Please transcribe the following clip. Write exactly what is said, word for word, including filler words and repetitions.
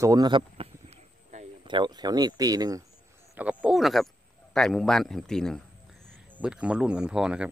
ซนนะครับ แถวแถวนี้ตีหนึ่งแล้วก็ปูนะครับใต้หมู่บ้านแห่งตีหนึ่ง เบิดก็มารุ่นกันพอนะครับ